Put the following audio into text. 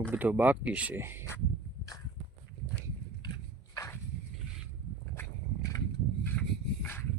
બધો બાકી છે.